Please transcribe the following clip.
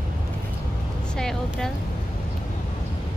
Saya obral.